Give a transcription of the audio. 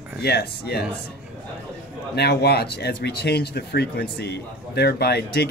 Yes, yes. Now watch as we change the frequency, thereby